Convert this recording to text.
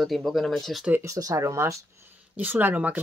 Tiempo que no me echo estos aromas. Y es un aroma que